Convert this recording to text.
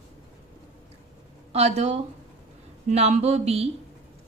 Other number be.